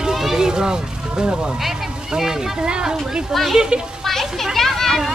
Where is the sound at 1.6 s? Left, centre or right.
Centre.